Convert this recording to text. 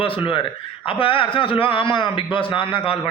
Pass சொல்லுவார். அப்போ அர்ச்சனா சொல்லுவாங்க, ஆமாம் பிக் பாஸ் நான் தான் கால் பண்ணேன்.